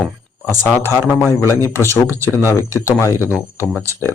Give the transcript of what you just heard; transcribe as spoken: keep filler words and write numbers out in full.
അസാധാരണമായി വിളങ്ങി പ്രശോഭിച്ചിരുന്ന വ്യക്തിത്വമായിരുന്നു തൊമ്മച്ചന്റേത്.